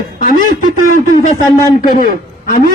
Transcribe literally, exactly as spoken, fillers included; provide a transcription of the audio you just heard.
आम्ही तिथे येऊन तुमचा सन्मान करू. आम्ही.